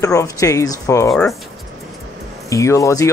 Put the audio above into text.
Of chase for Eulogy.